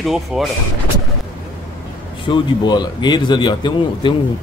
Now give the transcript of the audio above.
Tirou fora. Show de bola. Guerreiros ali, ó. Tem um.